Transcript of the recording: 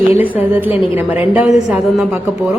7 சாதத்தில் இன்றைக்கி நம்ம ரெண்டாவது சாதம் தான் பார்க்க போகிறோம்.